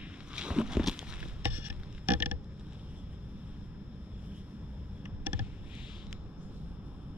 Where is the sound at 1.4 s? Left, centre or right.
Right.